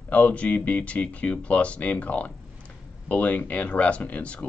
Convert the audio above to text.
LGBTQ plus name calling, bullying, and harassment in school.